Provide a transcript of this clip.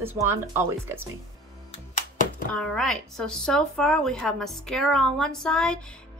This wand always gets me. All right, so far we have mascara on one side.